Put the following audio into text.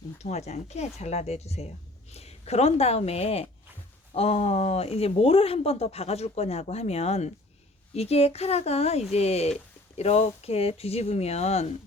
뭉퉁하지 않게 잘라내주세요. 그런 다음에 이제 뭐를 한 번 더 박아줄 거냐고 하면, 이게 카라가 이제 이렇게 뒤집으면